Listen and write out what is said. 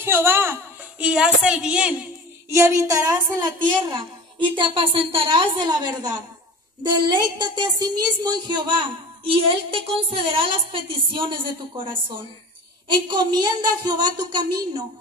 Jehová y haz el bien, y habitarás en la tierra, y te apacentarás de la verdad. Deleítate a sí mismo en Jehová, y él te concederá las peticiones de tu corazón. Encomienda a Jehová tu camino,